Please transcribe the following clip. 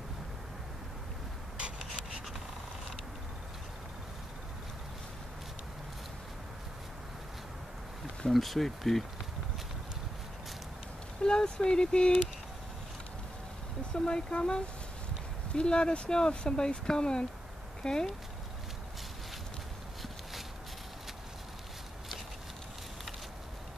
Here comes Sweet Pea. Hello, Sweetie Pea. Is somebody coming? You let us know if somebody's coming, okay?